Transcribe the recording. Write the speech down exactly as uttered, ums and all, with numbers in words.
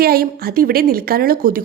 തീർച്ചയായും അതിവിടെ നിൽക്കാനുള്ള കൊതി.